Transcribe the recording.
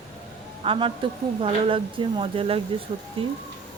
আমার তো খুব ভালো লাগছে, মজা লাগছে সত্যি।